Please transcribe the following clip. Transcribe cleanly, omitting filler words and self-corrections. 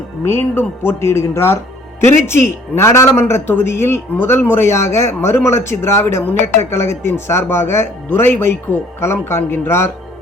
மீண்டும் போட்டியிடுகின்றார். திருச்சி நாடாளுமன்ற தொகுதியில் முதல் முறையாக மறுமலர்ச்சி திராவிட முன்னேற்றக் கழகத்தின் சார்பாக துரை வைகோ களம் காண்கின்றார்.